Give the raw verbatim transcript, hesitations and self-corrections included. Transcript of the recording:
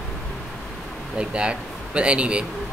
Like that. But anyway.